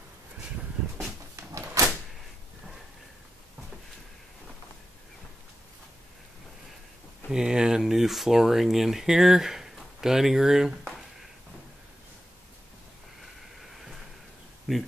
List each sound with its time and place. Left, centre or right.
1.3 s door: right
7.2 s speech: centre
14.7 s speech: centre